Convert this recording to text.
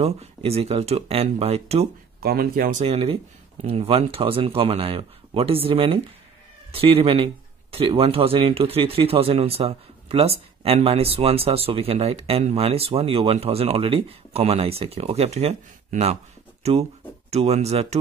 Is equal to n by 2. Common के आउँछ यहाँनिर? 1000 common आयो। What is remaining? 3 remaining. 3, 1000 into 3, 3000 हुन्छ, plus n minus 1 छ, so we can write n minus 1. Yo 1000 already common आइसक्यो। Okay, up to here. Now 2 2 1 2.